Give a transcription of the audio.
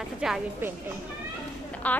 That's a giant painting. The art.